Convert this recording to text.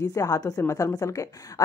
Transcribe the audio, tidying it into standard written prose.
से हाथों से मसल मसल के।